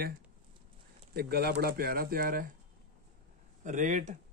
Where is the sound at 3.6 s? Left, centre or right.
Right.